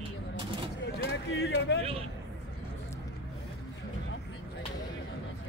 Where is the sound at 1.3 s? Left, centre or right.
Left.